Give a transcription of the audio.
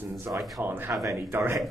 I can't have any direct